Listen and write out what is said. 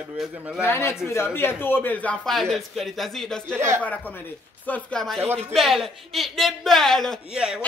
Do, you see me? Now next video, be a 2 bills and 5 bills credit. I see it, just check out Father Comedy. Subscribe and hit the bell. Hit the bell. Yeah.